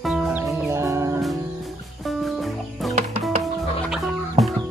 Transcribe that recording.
Kain lang.